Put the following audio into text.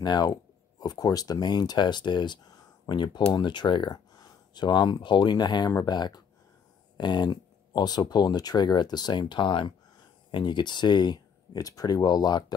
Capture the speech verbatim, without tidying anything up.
Now, of course, the main test is when you're pulling the trigger. So I'm holding the hammer back and also pulling the trigger at the same time, and you could see it's pretty well locked up.